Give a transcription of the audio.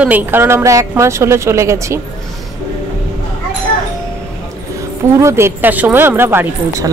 নেই, কারণ আমরা এক মাস হলো চলে গেছি। পুরো 1:30টার সময় আমরা বাড়ি পৌঁছালাম।